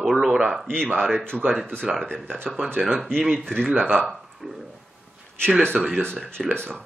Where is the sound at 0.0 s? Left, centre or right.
Centre.